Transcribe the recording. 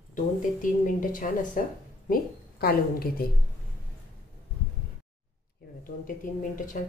2 ते 3 मिनटं छान असं मी कालवून घेते. 2 ते 3 मिनटं छान.